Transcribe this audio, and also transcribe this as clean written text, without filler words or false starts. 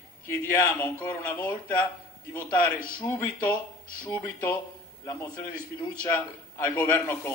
Chiediamo ancora una volta di votare subito, subito la mozione di sfiducia al governo Conte.